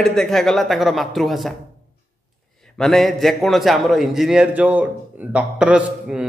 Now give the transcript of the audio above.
ଦେଖାଗଲା ତାଙ୍କର ମାତୃଭାଷା, ମାନେ ଯେକୌଣସି ଆମର ଇଞ୍ଜିନିୟର ଯେଉଁ ଡକ୍ଟର।